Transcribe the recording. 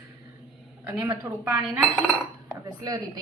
અને એમાં થોડું પાણી નાખી આપણે સ્લરી.